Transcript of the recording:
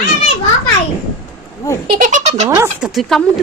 ধরস তুই কামড়।